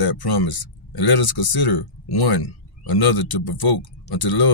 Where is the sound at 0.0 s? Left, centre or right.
Left.